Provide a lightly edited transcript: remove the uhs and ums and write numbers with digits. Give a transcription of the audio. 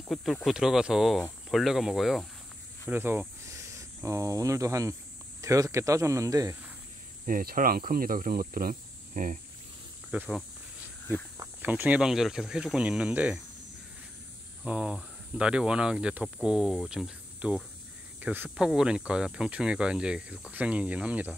뚫고 들어가서 벌레가 먹어요. 그래서 오늘도 한 대여섯 개 따줬는데, 예, 잘 안 큽니다, 그런 것들은. 예, 그래서 병충해 방제를 계속 해주곤 있는데, 날이 워낙 이제 덥고 지금 또 계속 습하고 그러니까 병충해가 이제 계속 극성이긴 합니다.